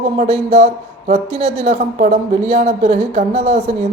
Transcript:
கோபமடைந்தார். ரத்தின திலகம் படம் வெளியான பிறகு கண்ணதாசன்.